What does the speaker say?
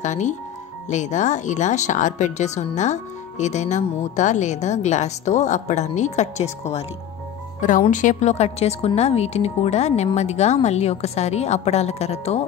కానీ లేదా ఇలా షార్ప్ ఎడ్జెస్ ఉన్న ఏదైనా మూత లేదా గ్లాస్తో అప్పడాన్ని కట్ చేసుకోవాలి. రౌండ్ షేప్లో కట్ చేసుకున్న వీటిని కూడా నెమ్మదిగా మళ్ళీ ఒకసారి అప్పడాల కర్రతో.